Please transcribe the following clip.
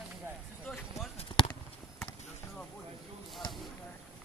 Свисточку можно?